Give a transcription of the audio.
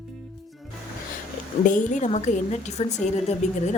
Daily நமக்கு என்ன tiffin செய்கிறது அப்படிங்கிறது.